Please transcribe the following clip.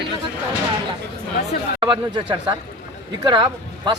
హైదరాబాద్ నుంచి వచ్చాను సార్. ఇక్కడ ఫస్ట్.